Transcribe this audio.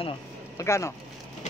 Ano? Magkano?